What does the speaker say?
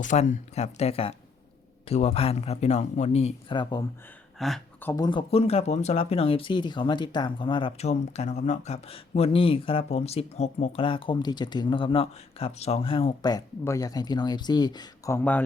ฟันครับ แต่กะ ถือว่าผ่านครับพี่น้องงวดนี้ครับผมอ่ะขอบคุญขอบคุณครับผมสำหรับพี่น้อง FC ที่เขามาติดตามเขามารับชมกันนะครับเนาะครับงวดนี้ครับผม 16 มกราคมที่จะถึงเนาะครับเนาะครับ 2568บ่อยากให้พี่น้อง FC ของบ่าว